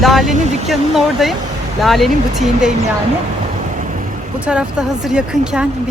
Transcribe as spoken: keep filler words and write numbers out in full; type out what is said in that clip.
Lale'nin dükkanının oradayım. Lale'nin butiğindeyim yani. Bu tarafta hazır yakınken.